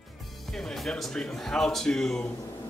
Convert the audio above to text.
Okay, I'm going to demonstrate on how to